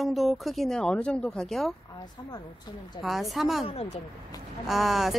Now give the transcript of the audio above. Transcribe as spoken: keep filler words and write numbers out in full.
정도 크기는 어느 정도 가격? 아, 사만 오천 원짜리. 아, 사만. 원 정도. 아.